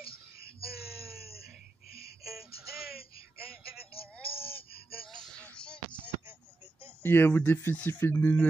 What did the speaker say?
And today it's gonna be me and Mr. Cheep Cheep. Yeah, with the fishy.